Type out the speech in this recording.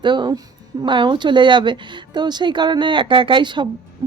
তো মাও চলে যাবে, তো সেই কারণে একা একাই সব।